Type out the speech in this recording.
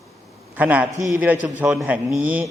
ขณะที่วิทยาลัยชุมชนแห่งนี้